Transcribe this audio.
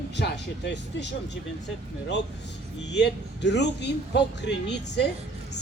Czasie, to jest 1900 rok, drugim po Krynicy.